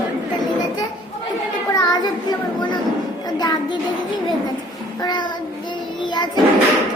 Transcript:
লেগেছে, টুকটুক করে আওয়াজ হচ্ছিল, আমার মনে হতো তো ডাক দিয়ে দেখি কি ভেঙে গেছে। ওরা যে ইয়ে আছে।